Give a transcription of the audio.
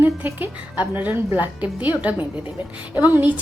থেকে আপনারা black tape দিয়ে ওটা বেঁধে দেবেন এবং নিচে।